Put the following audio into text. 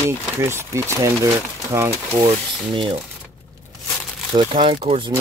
Crispy Tender Concordes meal. So the Concordes